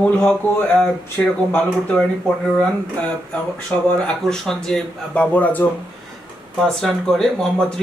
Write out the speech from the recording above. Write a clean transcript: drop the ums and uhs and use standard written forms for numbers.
হকও সেরকম ভালো করতে পারেনি, 15 রান। সবার আকর্ষণ যে বাবর আজম 5 রান করে। মোহাম্মদ।